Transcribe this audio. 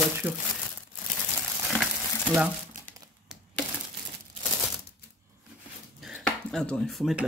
Voiture. Là. Attends, il faut mettre la